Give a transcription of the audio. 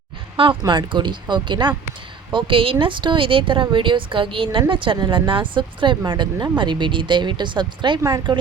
Of ಮಾಡಿಕೊಡಿ, ಓಕೆನಾ? Okay, ಇನ್ನಷ್ಟು ಇದೇ ಥರ ವೀಡಿಯೋಸ್ಗಾಗಿ ನನ್ನ ಚಾನಲನ್ನು ಸಬ್ಸ್ಕ್ರೈಬ್ ಮಾಡೋದನ್ನು ಮರಿಬೇಡಿ. ದಯವಿಟ್ಟು ಸಬ್ಸ್ಕ್ರೈಬ್ ಮಾಡ್ಕೊಳ್ಳಿ.